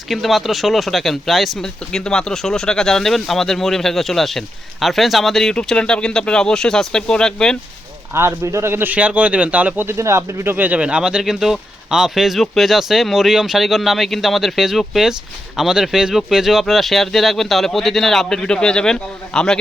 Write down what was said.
কিন্তু মাত্র 1600 টাকা প্রাইস, কিন্তু মাত্র 1600 টাকা। যারা নেবেন আমাদের মরিয়ম শাড়িঘর চলে আসেন। আর ফ্রেন্ডস, আমাদের ইউটিউব চ্যানেলটা কিন্তু আপনারা অবশ্যই সাবস্ক্রাইব করে রাখবেন আর ভিডিওটা কিন্তু শেয়ার করে দেবেন, তাহলে প্রতিদিন আপডেট ভিডিও পেয়ে যাবেন। আমাদের কিন্তু ফেসবুক পেজ আছে, মরিয়ম শাড়িঘর নামে কিন্তু আমাদের ফেসবুক পেজ। আমাদের ফেসবুক পেজেও আপনারা শেয়ার দিয়ে রাখবেন, তাহলে প্রতিদিনের আপডেট ভিডিও পেয়ে যাবেন। আমরা।